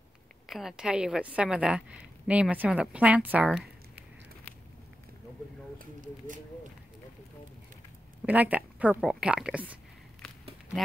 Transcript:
Can I tell you what some of the name of some of the plants are? Nobody knows who they really were or what they called themselves. We like that purple cactus. Now.